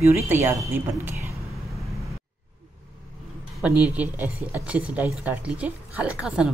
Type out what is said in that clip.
Puree तैयार हो गई बनके। पनीर के ऐसे अच्छे से डाइस काट लीजिए, हल्का सा।